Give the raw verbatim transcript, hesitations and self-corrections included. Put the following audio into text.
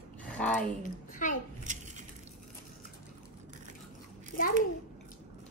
חיים. חיים. Yummy.